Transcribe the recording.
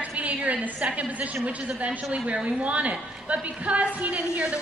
Behavior in the second position, which is eventually where we want it. But because he didn't hear the